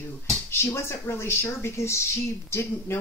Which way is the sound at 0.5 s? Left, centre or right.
Left.